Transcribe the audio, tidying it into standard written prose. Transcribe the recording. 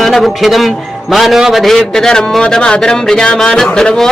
భుక్షితం మానోవధే పితరం మోదమాతరం ప్రియామానస్తనవో.